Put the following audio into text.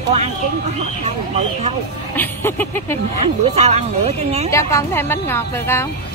Con ăn cũng có hết đâu, mừng thôi. Ăn bữa sau ăn nữa cho ngán. Cho con thêm bánh ngọt được không?